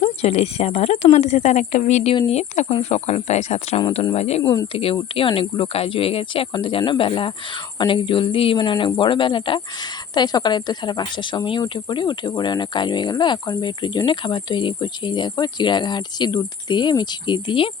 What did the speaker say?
তো চলে এসেছি আবারও তোমাদের সাথে আর একটা ভিডিও নিয়ে। তো এখন সকাল প্রায় 7টার মতন বাজে। ঘুম থেকে উঠে অনেকগুলো কাজ হয়ে গেছে। এখন তো জানো বেলা অনেক জলদি, মানে অনেক বড় বেলাটা, তাই সকালে তো 5:30টার সময়ই উঠে পড়ি। উঠে পড়ে অনেক কাজ হয়ে গেলো। এখন বেটুর জন্য খাবার তৈরি করছি। এই দেখো চিড়া ঘাটছি দুধ দিয়ে মিছরি দিয়ে।